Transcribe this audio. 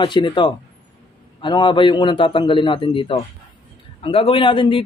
Nito. Ano nga ba yung unang tatanggalin natin dito? Ang gagawin natin dito,